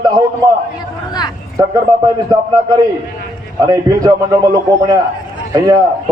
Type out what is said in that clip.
દાહોદમાં ઠક્કર બાપાની સ્થાપના કરી અને ભીલ સેવા મંડળમાં લોકો ભણ્યા. અહીંયા.